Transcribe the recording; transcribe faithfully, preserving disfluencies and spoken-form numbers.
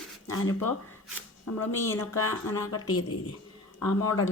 ഞാനിപ്പോൾ നമ്മൾ മീനൊക്കെ അങ്ങനെ കട്ട് ചെയ്തില്ലേ, ആ മോഡൽ.